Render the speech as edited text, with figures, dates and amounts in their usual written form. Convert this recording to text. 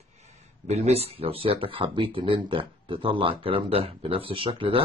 بالمثل لو سيادتك حبيت ان انت تطلع الكلام ده بنفس الشكل ده.